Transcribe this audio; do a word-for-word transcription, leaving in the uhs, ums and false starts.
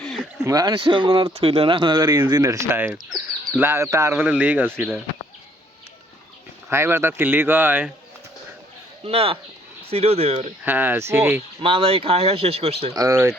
মান সম্মান আর থইল না আমাদের ইঞ্জিনিয়ার সাহেব, তার বলে লিক আছিল। ফাইবার তার কি লিক হয়? না, সিরও দেবে ওরে। হ্যাঁ, সিঁড়ি। মাথায় খায় খায় শেষ করছে। ওই।